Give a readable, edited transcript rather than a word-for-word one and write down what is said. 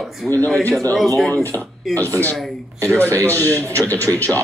We know each other a long time. Husband's interface, trick or treat.